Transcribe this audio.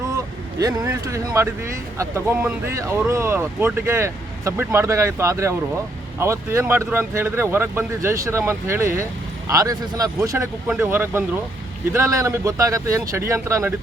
ಏನು ಇನ್ವೆಸ್ಟಿಗೇಷನ್ ಮಾಡಿದ್ದೀವಿ, ಅದು ತಗೊಂಬಂದು ಅವರು ಕೋರ್ಟಿಗೆ ಸಬ್ಮಿಟ್ ಮಾಡಬೇಕಾಗಿತ್ತು. ಆದರೆ ಅವರು ಅವತ್ತು ಏನು ಮಾಡಿದ್ರು ಅಂತ ಹೇಳಿದರೆ, ಹೊರಗೆ ಬಂದು ಜೈ ಶ್ರೀರಾಮ್ ಅಂತ ಹೇಳಿ RSSನ ಘೋಷಣೆ ಕುಕ್ಕೊಂಡು ಹೊರಗೆ ಬಂದರು. ಇದರಲ್ಲೇ ನಮಗೆ ಗೊತ್ತಾಗತ್ತೆ ಏನು ಷಡ್ಯಂತ್ರ ನಡೀತಾ.